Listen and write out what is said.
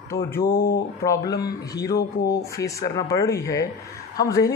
तो जो problem hero को फेस करना पड़ रही है, हम जहनी।